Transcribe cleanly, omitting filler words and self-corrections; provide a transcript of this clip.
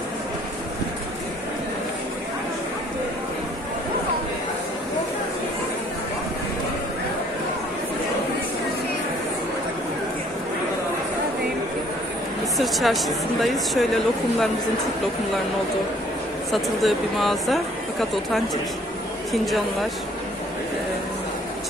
Mısır çarşısındayız. Şöyle lokumlarımızın, Türk lokumlarının olduğu, satıldığı bir mağaza. Fakat otantik fincanlar,